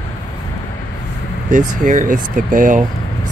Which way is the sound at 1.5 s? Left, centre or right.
Right.